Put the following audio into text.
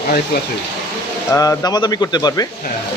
2.5 plus হইবে। দামাদামি করতে পারবে। হ্যাঁ।